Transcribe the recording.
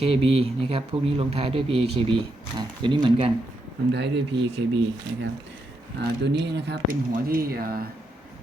นะครับ พวกนี้ลงท้ายด้วย PAKB ตัวนี้เหมือนกันลงท้ายด้วย PKB นะครับ ตัวนี้นะครับเป็นหัวที่